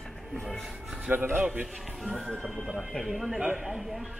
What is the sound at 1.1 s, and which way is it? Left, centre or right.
Speech, right.